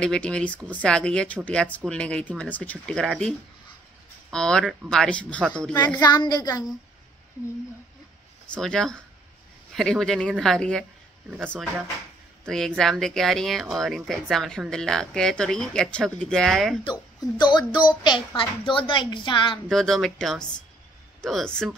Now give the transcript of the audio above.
बड़ी बेटी मेरी स्कूल से आ गई है, छोटी आज स्कूल नहीं गई थी, मैंने उसको छुट्टी करा दी। और बारिश बहुत हो रही है। मैं एग्जाम दे के आई हूँ। सो जा। अरे मुझे नींद आ रही है, मैंने कहा सो जा। तो ये एग्ज़ाम दे के आ रही हैं और इनका एग्ज़ाम अल्हम्दुलिल्लाह कह तो रही हैं कि अच्छा गया है। दो दो दो पेपर, दो दो एग्जाम, दो दो मिड टर्म्स। तो सिंपल।